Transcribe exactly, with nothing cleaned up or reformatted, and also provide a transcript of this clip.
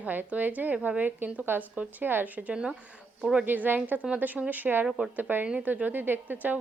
হয়। তো এই যে এভাবে কিন্তু কাজ করছি, আর সেজন্য পুরো ডিজাইনটা তোমাদের সঙ্গে শেয়ারও করতে পারিনি। তো যদি দেখতে চাও।